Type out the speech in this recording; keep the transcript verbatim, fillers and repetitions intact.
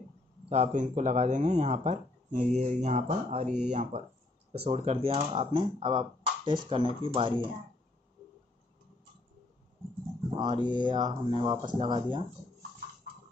तो आप इनको लगा देंगे यहाँ पर, ये यहाँ पर और ये यहाँ पर। तो सोल्ड कर दिया आपने। अब आप टेस्ट करने की बारी है और ये हमने वापस लगा दिया।